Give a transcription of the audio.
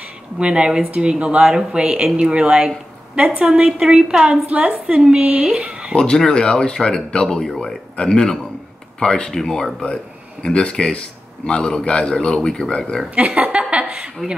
When I was doing a lot of weight and you were like, that's only 3 pounds less than me. Well, generally, I always try to double your weight, a minimum. Probably should do more, but in this case, my little guys are a little weaker back there. We can